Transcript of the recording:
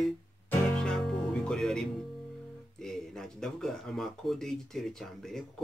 F sharp, ubikorera rimwe. Ntacyo ndavuga amakode y'igitero cya mbere kuko.